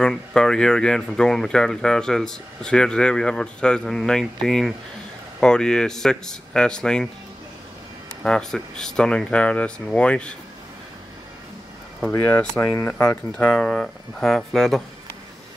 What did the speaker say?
Barry here again from Donal McArdle Car Sales. So here today we have our 2019 Audi A6 S-Line. Absolutely stunning car, this in white. Of the S-Line Alcantara and half leather.